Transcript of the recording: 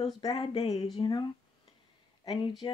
Those bad days, you know? And you just